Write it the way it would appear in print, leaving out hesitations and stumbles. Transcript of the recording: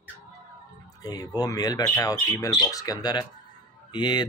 वो मेल बैठा है और फीमेल बॉक्स के अंदर है। ये।